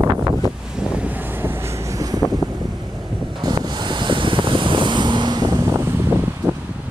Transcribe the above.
(no speech)